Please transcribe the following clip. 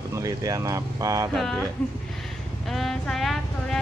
Penelitian apa tadi? Saya kuliah.